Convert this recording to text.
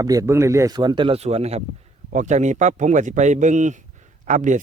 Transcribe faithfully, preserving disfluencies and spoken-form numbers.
อัปเดตเบิ่งเรื่อยๆสวนแต่ละสวนนะครับ ออกจากนี้ปั๊บผมก็สิไปเบิ่ง อัปเดต